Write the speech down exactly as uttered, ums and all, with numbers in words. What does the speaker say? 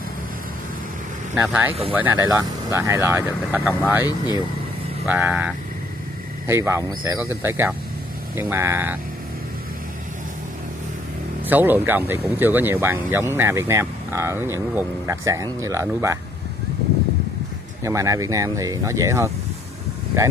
Na Thái cùng với na Đài Loan là hai loại được người ta trồng mới nhiều và hy vọng sẽ có kinh tế cao. Nhưng mà số lượng trồng thì cũng chưa có nhiều bằng giống na Việt Nam ở những vùng đặc sản như là ở núi Bà. Nhưng mà na Việt Nam thì nó dễ hơn. Trái.